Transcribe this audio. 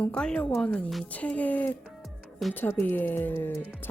깔려고 하는 이 책의 1차 BL.